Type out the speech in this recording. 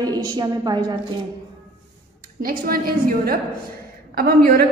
Asia में पाए जाते हैं। Next one is Europe. अब हम यूरोप।